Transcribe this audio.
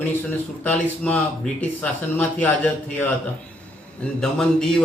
1947માં British શાસનમાંથી આઝાદ થયા હતા અને દમણ દીવ.